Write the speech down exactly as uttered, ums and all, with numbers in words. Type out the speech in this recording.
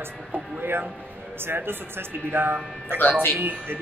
Sepupu gue yang istilahnya tuh sukses di bidang ekonomi. Jadi.